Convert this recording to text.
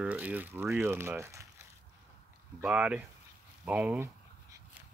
Is real nice. Body, bone.